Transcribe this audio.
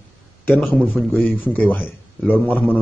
Kenn xamul fuñ koy waxee. Loolu moo tax ma.